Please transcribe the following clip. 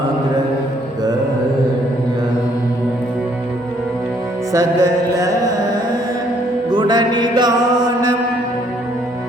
சகல குணநிதானம்.